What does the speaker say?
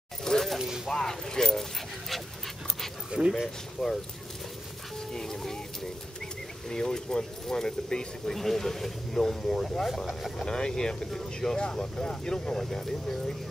Brittany, Jeff, and Matt Clark skiing in the evening. And he always wanted to basically hold it at no more than 5. And I happened to just luck out. You know how I got in there? I